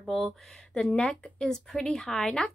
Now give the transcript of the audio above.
The neck is pretty high, not